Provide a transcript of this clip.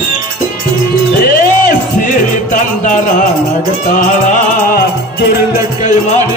ಏ ಸೀರಿ ತಂದರ ನಗತಾಳ, ದುರಿಂದ ಕೈ ಮಾಡಿ.